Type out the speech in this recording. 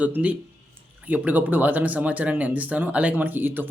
అవుతుంది. ఎప్పటికప్పుడు వాతావరణ సమాచారాన్ని అందిస్తాను. అలాగే మనకి ఈ తుఫాన్.